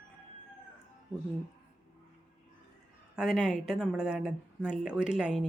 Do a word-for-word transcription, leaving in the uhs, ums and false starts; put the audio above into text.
അതിനായിട്ട് നമ്മൾ ദാണ്ടെ നല്ല ഒരു ലൈനിങ്.